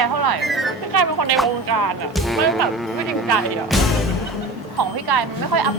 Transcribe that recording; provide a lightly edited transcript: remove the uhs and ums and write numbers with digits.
เท่าไหร่ พี่กายเป็นคนในวงการอะไม่แบบไม่จริงใจอะ ของพี่กายมันไม่ค่อยอัป